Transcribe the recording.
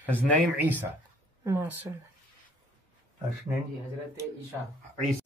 His name Isa. His name? Hazrat Isa. Isa.